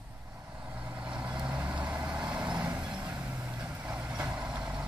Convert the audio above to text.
(no speech)